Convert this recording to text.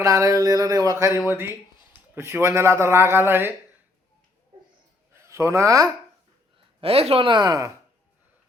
आणायला नेलं नाही वखारीमध्ये, तर शिवण्याला आता राग आला आहे. सोना, ए सोना.